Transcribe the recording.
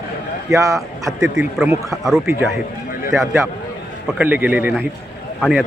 या हत्येतील प्रमुख आरोपी जे आहेत ते अद्याप पकडले गेलेले नाहीत आणि.